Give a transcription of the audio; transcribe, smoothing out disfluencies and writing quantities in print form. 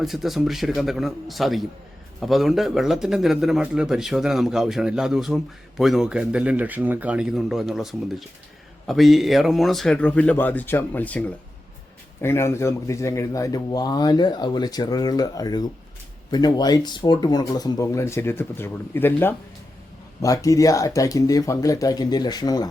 മത്സ്യത്തെ സംരക്ഷിച്ചെടുക്കാൻ തക്കണം സാധിക്കും. അപ്പോൾ അതുകൊണ്ട് വെള്ളത്തിന്റെ നിരന്തരമായിട്ടുള്ള പരിശോധന നമുക്ക് ആവശ്യമാണ്. എല്ലാ ദിവസവും പോയി നോക്കുക, എന്തെല്ലാം ലക്ഷണങ്ങൾ കാണിക്കുന്നുണ്ടോ എന്നുള്ളത് സംബന്ധിച്ച്. അപ്പോൾ ഈ എയറോമോണസ് ഹൈഡ്രോഫില ബാധിച്ച മത്സ്യങ്ങൾ എങ്ങനെയാണെന്ന് വെച്ചാൽ നമുക്ക് തിരിച്ചറിയാൻ കഴിയുന്നത് അതിന്റെ വാല് അതുപോലെ ചിറകുകൾ അഴുകും, പിന്നെ വൈറ്റ് സ്പോട്ട് പോണക്കുള്ള സംഭവങ്ങൾ അതിന്റെ ശരീരത്തിൽ പ്രത്യക്ഷപ്പെടും. ഇതെല്ലാം ബാക്ടീരിയ അറ്റാക്കിന്റെയും ഫംഗൽ അറ്റാക്കിന്റെയും ലക്ഷണങ്ങളാണ്.